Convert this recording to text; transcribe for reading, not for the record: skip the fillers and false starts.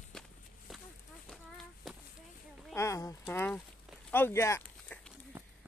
Oh, yeah.